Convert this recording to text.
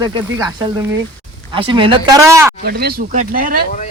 कधी घासाल तुम्ही, अशी मेहनत करा. कटमे सुकट नाही रे.